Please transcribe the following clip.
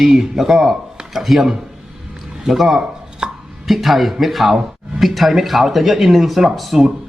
แล้วก็กระเทียม แล้วก็ พริกไทยเม็ดขาวพริกไทยเม็ดขาวจะเยอะนิดนึงสำหรับสูตร